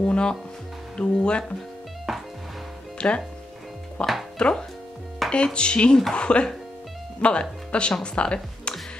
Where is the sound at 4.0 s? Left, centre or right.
Left.